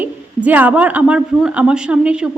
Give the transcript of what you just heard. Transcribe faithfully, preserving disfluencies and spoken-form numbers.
যে আবার আমার ভ্রূণ আমার সামনে এসে।